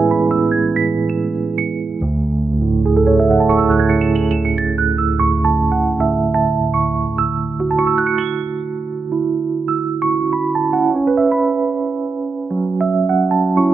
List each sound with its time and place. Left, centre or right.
0.0 s music: centre
2.9 s music: centre
9.7 s music: centre
12.5 s music: centre